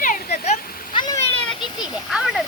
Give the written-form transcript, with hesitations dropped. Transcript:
അടുത്തെത്തും. അന്ന് വീഡിയോ കിട്ടിയില്ലേ, അവിടെ.